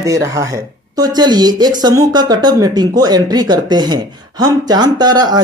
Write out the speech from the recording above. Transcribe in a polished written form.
दे रहा है। तो चलिए एक समूह का कटअप मीटिंग को एंट्री करते हैं। हम चांद तारा।